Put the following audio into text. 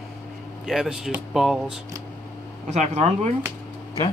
Yeah, this is just balls. Attack with Armed Wing. Okay.